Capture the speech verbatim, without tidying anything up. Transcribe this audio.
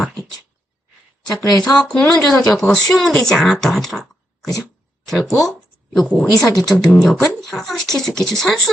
맞겠죠. 자, 그래서 공론조사 결과가 수용되지 않았다 하더라도, 그죠? 결국 요거 의사결정 능력은 향상시킬 수 있겠죠. 선수.